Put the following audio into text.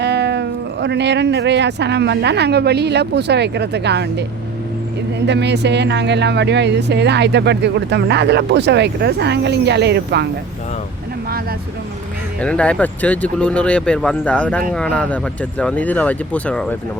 ஒரு நேரம் நிறையா சனம் வந்தால் நாங்கள் வெளியில் பூசை வைக்கிறதுக்காக வேண்டி இந்த மேசையை நாங்கள் எல்லாம் வடிவாக இது செய்து ஆயத்தப்படுத்தி கொடுத்தோம்னா அதில் பூசை வைக்கிறது சனங்கள் இங்கால இருப்பாங்க. ஏன்னா மாதா சுரம். என்னடா இப்போ சர்ச்சுக்குள்ள நிறைய பேர் வந்தால் இடம் காணாத பட்சத்தில் வந்து இதில் வச்சு பூசை வைக்கணும்.